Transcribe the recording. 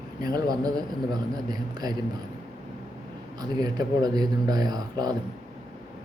ഞങ്ങൾ വന്നത് എന്ന് പറഞ്ഞ് അദ്ദേഹം കാര്യം പറഞ്ഞു. അത് കേട്ടപ്പോൾ അദ്ദേഹത്തിനുണ്ടായ ആഹ്ലാദം.